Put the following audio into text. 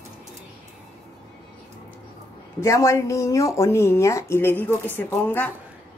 Llamo al niño o niña y le digo que se ponga.